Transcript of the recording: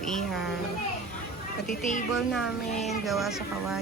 Ihaw. Pati table namin, gawa sa kawayan.